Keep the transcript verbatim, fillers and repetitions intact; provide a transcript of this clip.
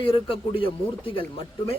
இருக்கக்கூடிய மூர்த்திகள் மட்டுமே.